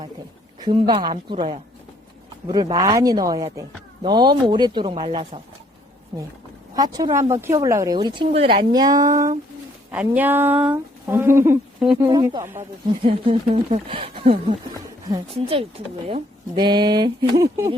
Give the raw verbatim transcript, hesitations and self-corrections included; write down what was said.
같아. 금방 안 불어요. 물을 많이 넣어야 돼. 너무 오랫도록 말라서. 네. 화초를 한번 키워보려고 그래요. 우리 친구들 안녕. 안녕. 허락도 안 받으시고. 진짜 유튜브예요? 네.